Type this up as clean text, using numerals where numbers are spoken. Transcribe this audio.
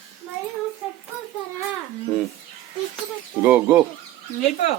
Go go. వెళ్ళిపో.